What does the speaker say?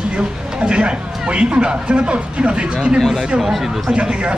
啊，这样鮪鱼肚啦，这个倒一斤偌济，一斤咧卖4.5，啊，这定。